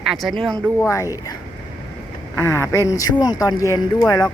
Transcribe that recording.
อาจจะเนื่องด้วย เป็นช่วงตอนเย็นด้วยแล้ว